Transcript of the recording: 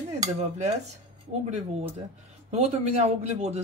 И добавлять углеводы. Вот у меня углеводы.